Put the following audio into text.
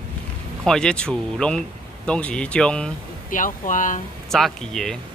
看伊这厝拢是彼种雕花早期的。